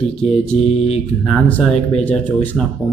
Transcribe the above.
કે જે જ્ઞાન સહાયક 2024ના ફોર્મ.